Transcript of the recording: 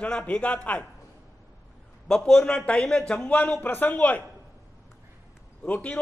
જણા ભેગા થાય, બપોરના ટાઈમે જમવાનું પ્રસંગ હોય, રોટી.